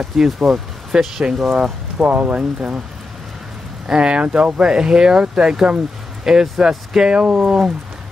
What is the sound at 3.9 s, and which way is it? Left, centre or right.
Speech, centre.